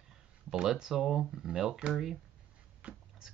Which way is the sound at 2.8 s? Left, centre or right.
Right.